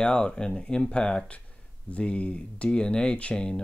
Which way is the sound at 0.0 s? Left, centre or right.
Centre.